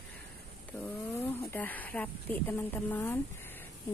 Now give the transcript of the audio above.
Tuh, udah rapi teman-teman.